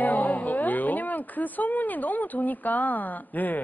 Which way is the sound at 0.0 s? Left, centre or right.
Left.